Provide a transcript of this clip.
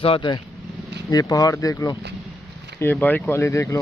साथ है। ये पहाड़ देख लो, ये बाइक वाले देख लो।